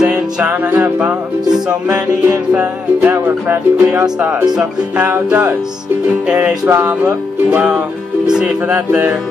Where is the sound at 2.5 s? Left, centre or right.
Right.